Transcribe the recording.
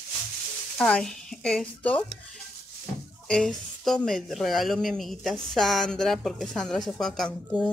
Ay, esto me regaló mi amiguita Sandra, porque Sandra se fue a Cancún.